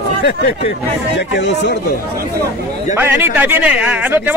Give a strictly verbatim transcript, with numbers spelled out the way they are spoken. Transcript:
Ya quedó sordo. Ya Vaya, Anita, viene, a, no te